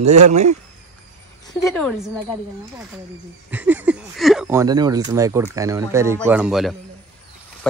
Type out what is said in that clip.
എന്താ ചേർന്ന്? ഓന്റെ നൂഡിൽസ് മേക്ക് കൊടുക്കാൻ ഓന് പെരേക്ക് വേണം പോലെ.